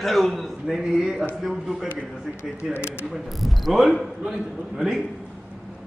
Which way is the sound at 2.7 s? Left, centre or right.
Left.